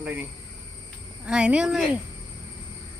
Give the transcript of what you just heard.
ആ, ഇനിയൊന്നുമില്ല.